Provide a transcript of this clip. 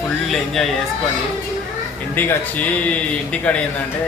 Full enjoy చేసుకొని ఇంటికి వచ్చి ఇంటికాడ ఏంటంటే.